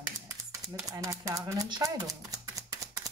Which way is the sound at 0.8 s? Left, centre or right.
Right.